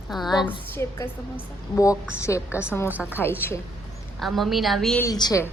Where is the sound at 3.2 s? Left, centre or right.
Centre.